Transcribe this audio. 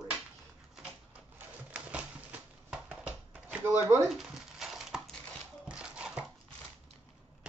Break. Good luck, buddy.